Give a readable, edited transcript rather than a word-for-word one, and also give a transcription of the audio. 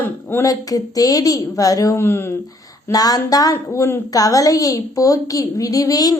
உனக்கு தேடி வரும். நான் தான் உன் கவலையை போக்கி விடுவேன்.